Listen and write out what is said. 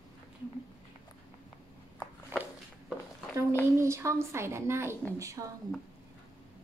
ตรงนี้มีช่องใส่ด้านหน้าอีกหนึ่งช่อง